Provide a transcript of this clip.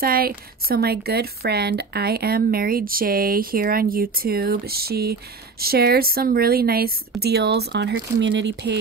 So my good friend, I am MaryJ here on YouTube. She shares some really nice deals on her community page.